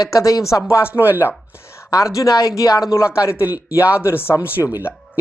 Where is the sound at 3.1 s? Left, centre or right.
Left.